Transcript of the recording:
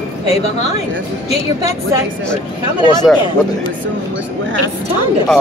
Pay behind. Get your bed set. We're coming out What's that? again. What It's time to.